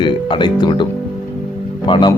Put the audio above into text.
அடைத்துவிடும். பணம்.